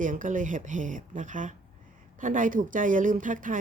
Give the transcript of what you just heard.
ยงก็เลยแหบๆนะคะ ท่านใดถูกใจอย่าลืมทักทาย